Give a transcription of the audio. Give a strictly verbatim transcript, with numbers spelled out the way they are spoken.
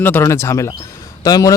ধরনের ঝামেলা। তো আমি মনে